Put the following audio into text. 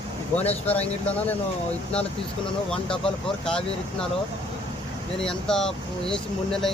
భువనేశ్వర్ అంగిడిలోనూ నేను విత్తనాలు తీసుకున్నాను. 144 కావేరి విత్తనాలు. నేను ఎంత వేసి 3 నెలలు.